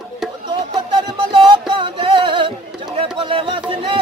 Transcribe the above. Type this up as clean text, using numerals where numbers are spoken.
دو پتر ملوکاں دے، چنگے بھلے وسنے۔